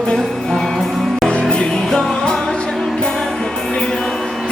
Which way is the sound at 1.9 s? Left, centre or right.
Centre.